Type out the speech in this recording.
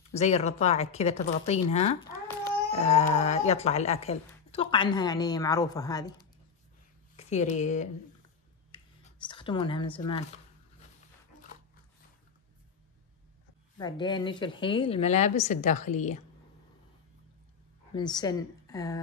زي الرضاعة كذا تضغطينها يطلع الأكل. أتوقع أنها يعني معروفة هذه، كثير يستخدمونها من زمان. بعدين نجي الحين الملابس الداخلية من سن.